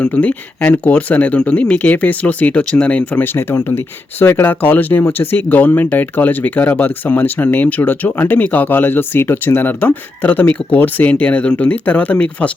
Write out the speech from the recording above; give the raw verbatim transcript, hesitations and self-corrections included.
ఉంటుంది and course అనేది ఉంటుంది. మీకు ఏ ఫేస్లో సీట్ వచ్చిందనే ఇన్ఫర్మేషన్ అయితే ఉంటుంది. సో ఇక్కడ కాలేజ్ నేమ్ వచ్చేసి government diet college వికారాబాద్కి సంబంధించిన నేమ్ చూడొచ్చు. అంటే మీకు ఆ కాలేజ్లో సీట్ వచ్చిందని అర్థం. తర్వాత మీకు కోర్స్ ఏంటి అనేది ఉంటుంది. తర్వాత మీకు ఫస్ట్.